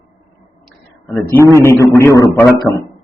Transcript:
அந்த தீமை நீக்கக்கூடிய ஒரு பழக்கம்.